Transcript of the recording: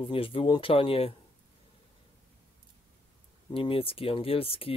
Również wyłączanie niemiecki, angielski.